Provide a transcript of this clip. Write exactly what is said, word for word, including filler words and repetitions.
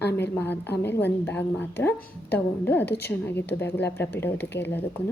ಆಮೇಲೆ ಮಾ ಆಮೇಲೆ ಒಂದು ಬ್ಯಾಗ್ ಮಾತ್ರ ತಗೊಂಡು ಅದು ಚೆನ್ನಾಗಿತ್ತು ಬ್ಯಾಗು ಲ್ಯಾಪ್ಟಾಪ್ ಇಡೋದಕ್ಕೆ ಎಲ್ಲದಕ್ಕೂ.